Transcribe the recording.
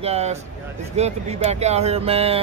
Guys, it's good to be back out here, man.